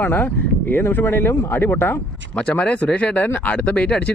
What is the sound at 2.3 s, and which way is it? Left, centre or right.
Speech, centre.